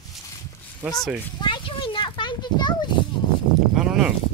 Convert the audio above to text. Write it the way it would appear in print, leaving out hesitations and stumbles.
Let's see. Why can we not find the dough in it? I don't know.